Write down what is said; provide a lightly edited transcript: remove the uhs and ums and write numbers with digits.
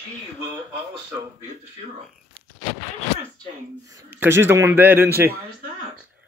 She will also be at the funeral. Interesting. Because she's the one dead, isn't she? Why is that?